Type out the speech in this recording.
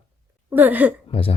네. 맞아.